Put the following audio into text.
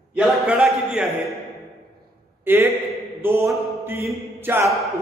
याला कडा किती आहेत? 1, 2, 3, 4.